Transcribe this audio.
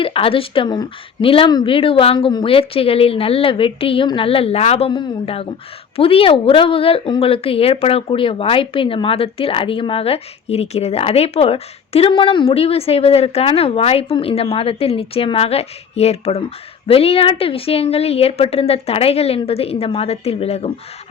அதிர்ஷ்டமும் நிலம் வீடு வாங்கும் முயற்சிகளில் நல்ல வெற்றியும் நல்ல லாபமும் உண்டாகும். புதிய உறவுகள் உங்களுக்கு ஏற்படக்கூடிய வாய்ப்பு இந்த மாதத்தில் அதிகமாக இருக்கிறது. அதேபோல் திருமணம் முடிவு செய்வதற்கான வாய்ப்பும் இந்த மாதத்தில் நிச்சயமாக ஏற்படும். வெளிநாட்டு விஷயங்களில் ஏற்பட்டிருந்த தடைகள் என்பது இந்த மாதத்தில் விலகும்.